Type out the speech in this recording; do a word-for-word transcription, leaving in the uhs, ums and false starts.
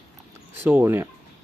โซ่เนี่ย